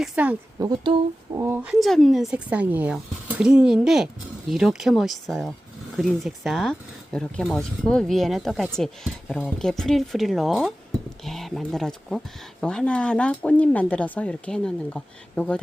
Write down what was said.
색상 요것도 한 점 있는 색상이에요. 그린인데 이렇게 멋있어요. 그린 색상 이렇게 멋있고 위에는 똑같이 이렇게 프릴프릴로 예, 만들어주고 요 하나하나 꽃잎 만들어서 이렇게 해놓는 거 요거.